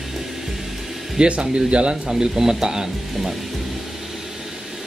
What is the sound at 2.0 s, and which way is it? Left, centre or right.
Speech, centre.